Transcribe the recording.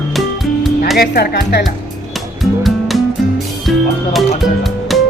Nagesh sir ಕಾಣ್ತಾ ಇಲ್ಲ.